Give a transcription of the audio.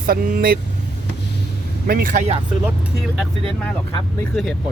สนิท ไม่มีใครอยากซื้อรถที่อุบัติเหตุมาหรอกครับ นี่คือเหตุผล